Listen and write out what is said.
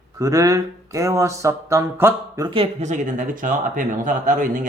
그를 깨웠었던 것, 이렇게 해석이 된다. 그쵸? 앞에 명사가 따로 있는 게.